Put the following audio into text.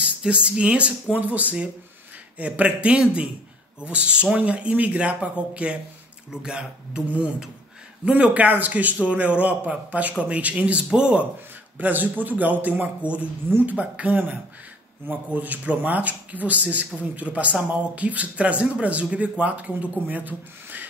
Ter ciência quando você pretende ou você sonha em migrar para qualquer lugar do mundo. No meu caso, que eu estou na Europa, particularmente em Lisboa, Brasil e Portugal tem um acordo muito bacana, um acordo diplomático que você, se porventura passar mal aqui, você trazendo o Brasil o BB4, que é um documento